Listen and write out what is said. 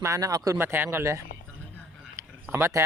มานะเอาขึ้นมาแทนก่อนเลย เอามาแทน